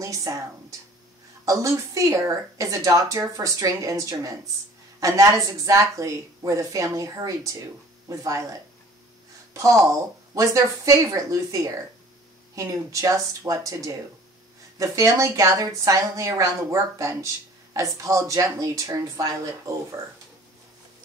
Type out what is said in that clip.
Sound. A luthier is a doctor for stringed instruments, and that is exactly where the family hurried to with Violet. Paul was their favorite luthier. He knew just what to do. The family gathered silently around the workbench as Paul gently turned Violet over.